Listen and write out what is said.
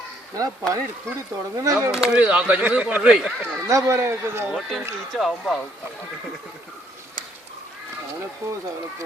നിങ്ങളെ പണി എടുത്തൂടി തുടങ്ങണല്ലേ ഉള്ളൂ. എന്നാ പോരെ. സാധനപ്പോ സാധനപ്പോ.